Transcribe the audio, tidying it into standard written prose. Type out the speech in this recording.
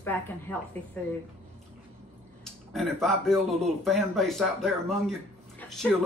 Back in healthy food. And if I build a little fan base out there among you, she'll